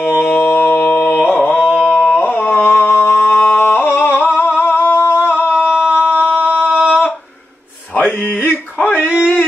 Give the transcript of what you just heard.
再会。